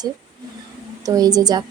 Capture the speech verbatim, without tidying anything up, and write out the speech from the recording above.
তো এই যে যাচ্ছি।